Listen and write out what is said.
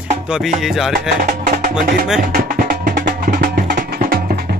तो अभी ये जा रहे हैं मंदिर में।